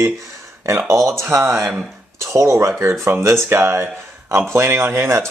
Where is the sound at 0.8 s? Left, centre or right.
Right.